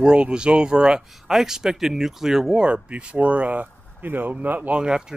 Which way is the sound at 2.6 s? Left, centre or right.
Right.